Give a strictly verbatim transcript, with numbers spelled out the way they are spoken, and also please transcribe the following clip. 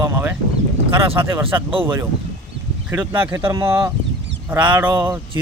આવે કરા સાથે વરસાદ બહુ વર્યો. ખેડૂતના ખેતરમાં રાડો.